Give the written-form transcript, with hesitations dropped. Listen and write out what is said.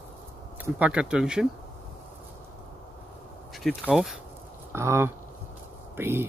Ein paar Kartönchen. Steht drauf A, B.